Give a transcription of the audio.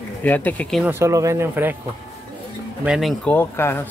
Fíjate que aquí no solo venden fresco, venden coca.